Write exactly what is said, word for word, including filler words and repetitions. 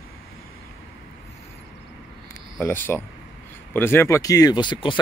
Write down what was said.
Olha só. Por exemplo, aqui você consegue